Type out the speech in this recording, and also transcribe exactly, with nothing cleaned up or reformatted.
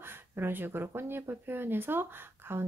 이런 식으로 꽃잎을 표현해서 가운데.